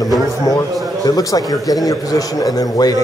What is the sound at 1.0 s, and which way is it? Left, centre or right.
A man's voice, left.